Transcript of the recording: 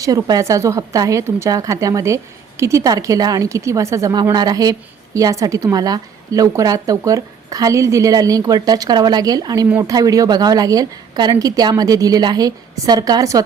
रुपयाचा जो हप्ता आहे तुमच्या खात्यामध्ये किती तारखेला आणि किती वाजता जमा होणार आहे, यासाठी तुम्हाला लवकरात लवकर खालील दिलेल्या लिंकवर टच करावं लागेल आणि मोठा व्हिडिओ बघावा लागेल, कारण की त्यामध्ये दिलेला आहे सरकार स्वतः.